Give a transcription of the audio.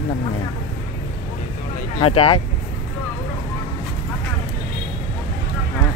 5.000. Hai trái. Đó.